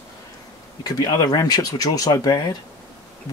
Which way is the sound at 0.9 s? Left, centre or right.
Left.